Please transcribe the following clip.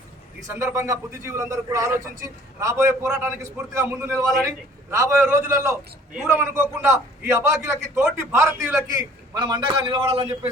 ఈ సందర్భంగా బుద్ధిజీవులందరూ కూడా ఆలోచించి రాబోయే పోరాటానికి స్ఫూర్తిగా ముందు నిలవాలని, రాబోయే రోజులలో దూరం అనుకోకుండా ఈ అభాగ్యులకి, తోటి భారతీయులకి మనం అండగా నిలబడాలని చెప్పేసి.